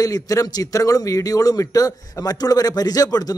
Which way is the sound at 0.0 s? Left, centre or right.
Left.